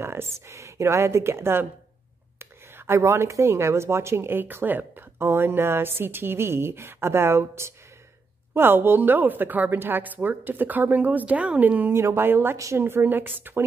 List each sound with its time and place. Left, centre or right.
0.0 s a woman's voice: right
11.9 s speech: right
12.5 s a woman's voice: right
12.8 s a woman's voice: right